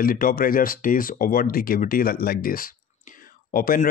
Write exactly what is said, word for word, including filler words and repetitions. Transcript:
The top riser stays over the cavity like this. Open.